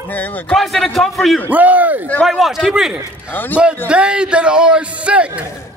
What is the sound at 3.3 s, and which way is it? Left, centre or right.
Speech, left.